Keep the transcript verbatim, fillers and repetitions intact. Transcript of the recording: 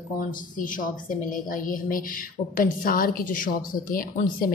कौन सी शॉप से मिलेगा? ये हमें वो पंसार की जो शॉप्स होती हैं उनसे।